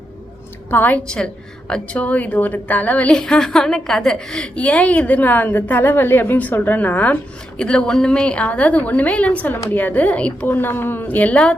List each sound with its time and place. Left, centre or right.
0.7 s a woman's voice: left
3.2 s a woman's voice: centre